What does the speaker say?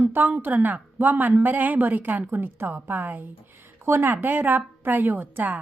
ต้องตระหนักว่ามันไม่ได้ให้บริการคุณอีกต่อไป คุณอาจได้รับประโยชน์จาก